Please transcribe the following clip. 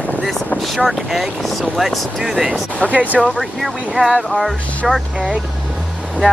this shark egg, so let's do this. Okay, so over here we have our shark egg. Now,